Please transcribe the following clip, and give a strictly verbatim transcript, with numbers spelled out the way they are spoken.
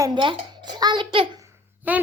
Hem de sağlıklı. Hem